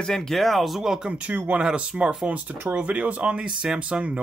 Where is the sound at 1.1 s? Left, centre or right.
Right.